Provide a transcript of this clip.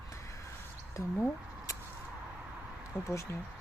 Тому обожнюю.